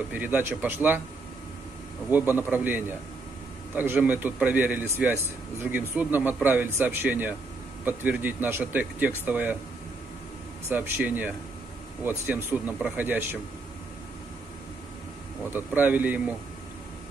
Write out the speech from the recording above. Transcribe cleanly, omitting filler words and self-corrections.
Передача пошла в оба направления. Также мы тут проверили связь с другим судном, отправили сообщение, подтвердить наше текстовое сообщение вот с тем судном проходящим. Вот, отправили ему.